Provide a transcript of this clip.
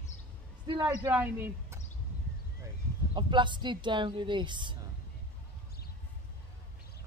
Still out draining. I've blasted down with this.